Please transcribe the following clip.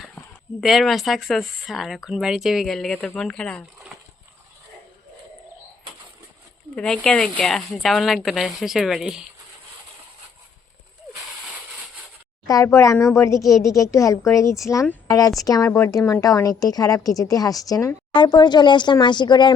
1.5 মাস থাকছস আর এখন বাড়ি যাবি গেলে তোর মন খারাপ? দেখা দেখা যাওয়ান লাগতো না শ্বশুর বাড়ি। তারপর আমিও বর্দিকে এদিকে একটু হেল্প করে দিচ্ছিলাম। আর আজকে আমার বর্দির মনটা অনেকটাই খারাপ, কিছুতেই হাসছে না। তারপর চলে আসলাম মাসি করে। আর।